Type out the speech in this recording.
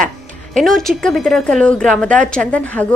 ಇನ್ನು ಚಿಕ್ಕಬಿದರಕಲ್ಲು ಗ್ರಾಮದ ಚಂದನ್ ಹಾಗೂ